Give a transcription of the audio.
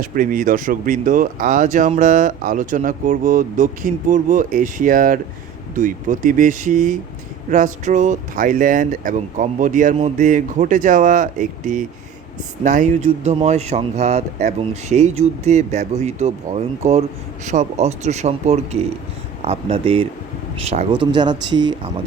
প্রেমী দর্শকবৃন্দ, আজ আমরা আলোচনা করব দক্ষিণ পূর্ব এশিয়ার দুই প্রতিবেশী রাষ্ট্র থাইল্যান্ড এবং কম্বোডিয়ার মধ্যে ঘটে যাওয়া একটি স্নায়ুযুদ্ধময় সংঘাত এবং সেই যুদ্ধে ব্যবহৃত ভয়ঙ্কর সব অস্ত্র সম্পর্কে আপনাদের স্বাগতম জানাচ্ছি আমাদের।